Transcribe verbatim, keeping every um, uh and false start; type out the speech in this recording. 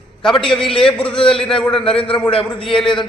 కాబట్టి ఇక వీళ్ళు ఏ బురద చల్లినా కూడా నరేంద్ర మోడీ అభివృద్ధి చేయలేదంటే.